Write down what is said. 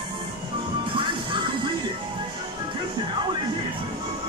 Transfer completed. Take the download.